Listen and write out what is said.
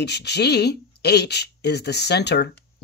H is the center